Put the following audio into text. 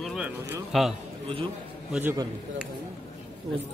হ্যাঁ, অজু করবো।